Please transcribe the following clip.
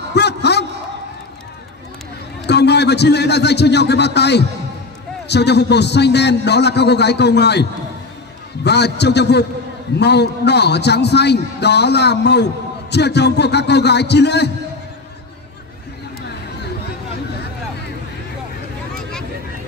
Quyết thắng. Cầu Ngoài và Chi Lễ đã dành cho nhau cái bắt tay. Trong trang phục màu xanh đen đó là các cô gái Cầu Ngoài, và trong trang phục màu đỏ trắng xanh đó là màu truyền thống của các cô gái Chi Lễ.